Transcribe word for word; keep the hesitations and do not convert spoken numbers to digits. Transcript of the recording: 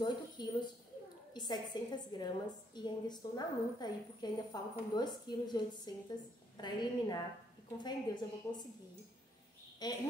oito quilos e setecentas gramas e ainda estou na luta aí, porque ainda faltam dois quilos e oitocentos para eliminar. E com fé em Deus eu vou conseguir. É,